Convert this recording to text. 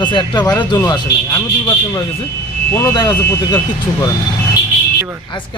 কাছে একটা বারের জন্য আসে নাই। আমি দুইবার তিনবার গেছি, কোনো দেখা যাচ্ছে প্রতিকার কিচ্ছু করে না। আজকে।